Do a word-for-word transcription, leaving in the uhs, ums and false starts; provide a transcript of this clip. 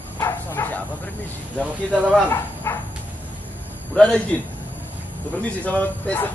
Sama siapa permisi? Sama kita lah, Bang. Udah ada izin? Udah permisi sama P S.